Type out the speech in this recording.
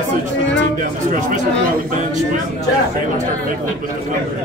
Message for the team down the stretch, especially with you on the bench when Baylor started to make a little bit of a comeback.